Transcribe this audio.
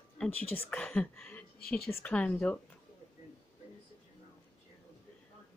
And she just climbed up.